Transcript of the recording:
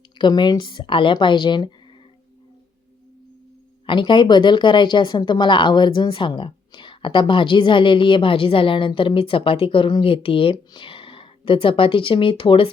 Comments आल्या पाहिजे आणि काही बदल करायचे असेल तर मला आवर्जून सांगा. आता भाजी झालेली आहे. भाजी झाल्यानंतर मी चपाती करून घेते आहे. तर चपातीचे मी थोडंच.